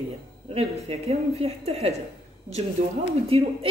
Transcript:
غير بالفاكهه، ما فيها حتى حاجة. تجمدوها وديروا.